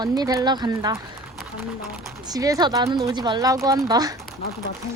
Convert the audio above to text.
언니 데리러 간다. 간다. 집에서 나는 오지 말라고 한다. 나도 마찬가지.